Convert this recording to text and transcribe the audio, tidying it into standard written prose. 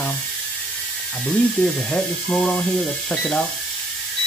I believe there's a headless mode on here. Let's check it out.